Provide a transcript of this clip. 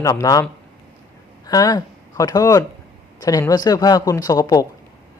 อาบน้ำ ฮะ ขอโทษ ฉันเห็นว่าเสื้อผ้าคุณสกปรก